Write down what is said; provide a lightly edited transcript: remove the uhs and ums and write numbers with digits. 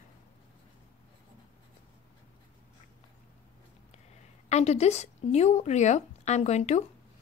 And to this new rear, I'm going to